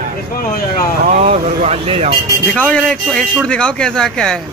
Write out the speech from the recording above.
Discount हो जाएगा। हाँ सर, आज ले जाओ। दिखाओ जरा एक सूट दिखाओ कैसा है क्या है।